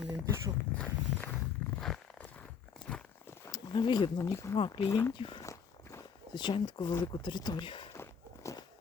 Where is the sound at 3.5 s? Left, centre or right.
Left.